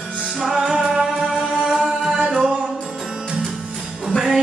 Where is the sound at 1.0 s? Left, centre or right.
Centre.